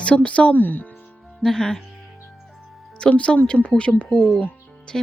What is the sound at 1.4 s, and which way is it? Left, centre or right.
Speech, centre.